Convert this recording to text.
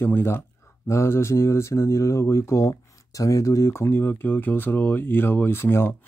때문이다. 나 자신이 가르치는 일을 하고 있고 자매둘이 공립학교 교사로 일하고 있으며.